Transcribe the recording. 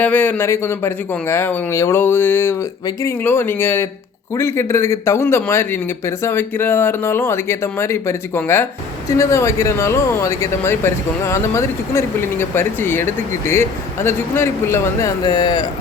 நிறைய கொஞ்சம் பறிச்சுக்கோங்க. உங்க எவ்வளோ வைக்கிறீங்களோ நீங்கள் குடில் கட்டுறதுக்கு தகுந்த மாதிரி நீங்கள் பெருசாக வைக்கிறதா இருந்தாலும் அதுக்கேற்ற மாதிரி பறிச்சுக்கோங்க, சின்னதாக வைக்கிறனாலும் அதுக்கேற்ற மாதிரி பறிச்சுக்கோங்க. அந்த மாதிரி சுக்குநரி புல்லு நீங்கள் பறித்து எடுத்துக்கிட்டு அந்த சுக்குநரி புல்லை வந்து அந்த